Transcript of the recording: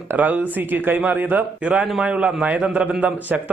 റഈസിക്ക് കൈമാറിയത്. ഇറാനുമായുള്ള നയതന്ത്ര ബന്ധം.